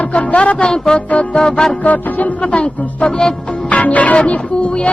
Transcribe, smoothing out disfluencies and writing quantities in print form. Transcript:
Doradzają, po co do warkoczy się skradają, któż to wie. Nie jednych kuje.